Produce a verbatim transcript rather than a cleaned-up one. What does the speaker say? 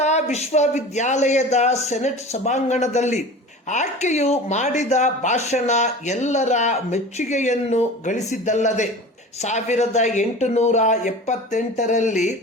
ವಿಶ್ವವಿದ್ಯಾಲಯದ ಸೆನೆಟ್ ಸಭಾಂಗಣದಲ್ಲಿ ಆಕೆಯು ಮಾಡಿದ ಭಾಷಣ ಎಲ್ಲರ ಮೆಚ್ಚುಗೆಯನ್ನು ಗಳಿಸಿದ್ದಲ್ಲದೆ, ಸಾವಿರದ ಎಂಟುನೂರ ಎಪ್ಪತ್ತೆಂಟರಲ್ಲಿ.